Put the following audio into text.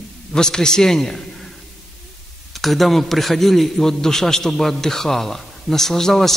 Воскресенье, когда мы приходили, и вот душа, чтобы отдыхала, наслаждалась.